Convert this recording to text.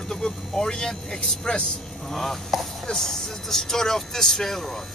The book Orient Express. This is the story of this railroad.